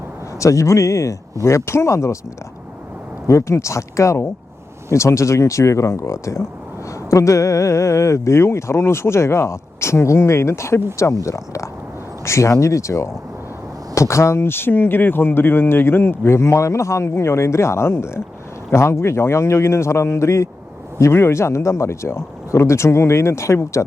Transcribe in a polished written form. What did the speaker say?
자, 이분이 웹툰을 만들었습니다. 웹툰 작가로 이 전체적인 기획을 한 것 같아요. 그런데 내용이 다루는 소재가 중국 내에 있는 탈북자 문제랍니다. 귀한 일이죠. 북한 심기를 건드리는 얘기는 웬만하면 한국 연예인들이 안 하는데 한국에 영향력 있는 사람들이 입을 열지 않는단 말이죠. 그런데 중국 내에 있는 탈북자.